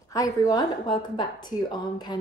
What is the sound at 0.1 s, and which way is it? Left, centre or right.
A woman's voice, centre.